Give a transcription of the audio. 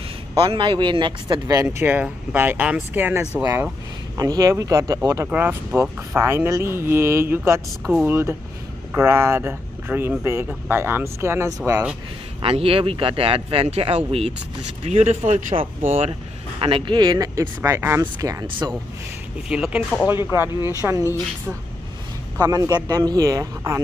On My Way Next Adventure by Amscan as well. And here we got the autograph book. Finally, yeah, you got schooled, grad, dream big by Amscan as well. And here we got the Adventure Awaits, this beautiful chalkboard. And again, it's by Amscan. So if you're looking for all your graduation needs, come and get them here.